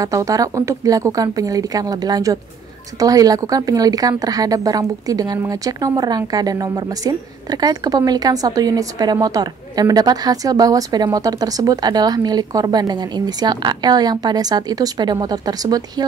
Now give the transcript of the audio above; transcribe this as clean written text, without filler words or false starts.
Jakarta Utara untuk dilakukan penyelidikan lebih lanjut. Setelah dilakukan penyelidikan terhadap barang bukti dengan mengecek nomor rangka dan nomor mesin terkait kepemilikan satu unit sepeda motor dan mendapat hasil bahwa sepeda motor tersebut adalah milik korban dengan inisial AL yang pada saat itu sepeda motor tersebut hilang.